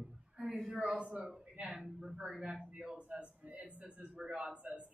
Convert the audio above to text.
I mean, there are also, again, referring back to the Old Testament, instances where God says